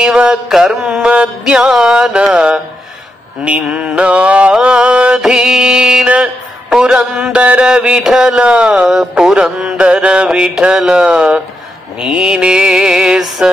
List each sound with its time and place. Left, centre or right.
0.0 s music: centre
0.5 s mantra: centre
1.0 s music: centre
8.8 s music: centre